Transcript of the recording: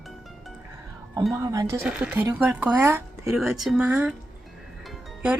엄마가 만져서 또 데리고 갈 거야? 데려가지 마.